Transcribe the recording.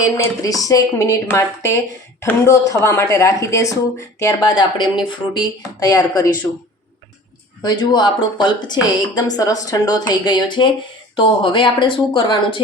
એને 30એક મિનિટ માટે ઠંડો થવા માટે રાખી દઈશું. ત્યારબાદ આપણે એમની ફ્રૂટી તૈયાર કરીશું. હવે જુઓ, આપણો પલ્પ છે એકદમ સરસ ઠંડો થઈ ગયો છે. તો હવે આપણે શું કરવાનું છે?